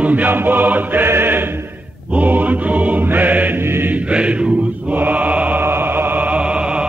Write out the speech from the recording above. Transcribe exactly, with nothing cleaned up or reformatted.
Myambote utumeni veluswa.